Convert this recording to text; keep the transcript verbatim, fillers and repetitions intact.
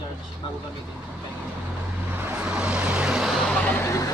Charge bago gamitin.